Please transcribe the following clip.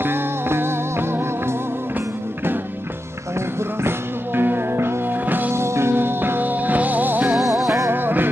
Образ твой.